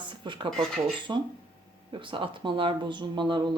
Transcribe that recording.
Sıfır kapak olsun. Yoksa atmalar, bozulmalar olur.